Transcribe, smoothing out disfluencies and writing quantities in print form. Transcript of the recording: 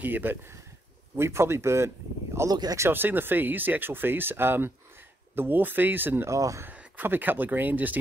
Here, but we probably burnt, oh look, actually I've seen the fees, the actual fees, the wharf fees, and oh, probably a couple of grand just